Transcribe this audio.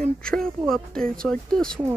And travel updates like this one.